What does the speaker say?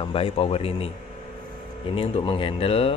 Tambahi power ini. Ini untuk menghandle.